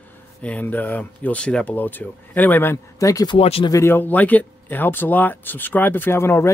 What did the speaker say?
And you'll see that below too. Anyway, man, thank you for watching the video. Like it. It helps a lot. Subscribe if you haven't already.